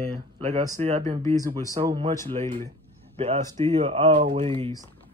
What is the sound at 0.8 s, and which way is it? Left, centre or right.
Speech, right.